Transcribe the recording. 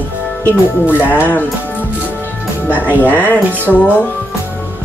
Inuulam. Diba? Ayan. So,